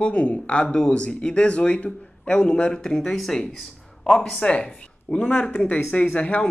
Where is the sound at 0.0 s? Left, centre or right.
Left.